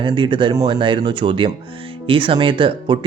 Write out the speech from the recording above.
മെഹന്തിയിട്ട് തരുമോ എന്നായിരുന്നു ചോദ്യം. ഈ സമയത്ത് പൊട്ടി.